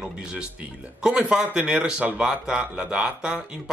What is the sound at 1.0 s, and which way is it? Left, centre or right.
Speech, centre.